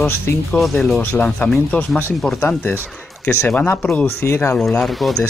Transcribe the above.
Cinco de los lanzamientos más importantes que se van a producir a lo largo de